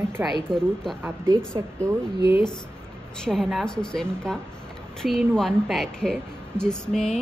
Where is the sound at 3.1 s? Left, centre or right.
Centre.